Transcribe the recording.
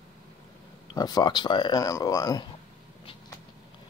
Or Foxfire number 1.